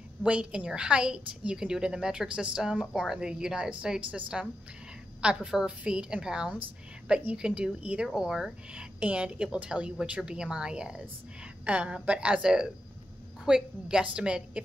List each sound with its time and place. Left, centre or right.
0.2 s a woman's voice: centre